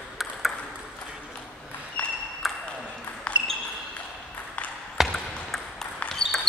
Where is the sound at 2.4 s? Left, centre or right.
Centre.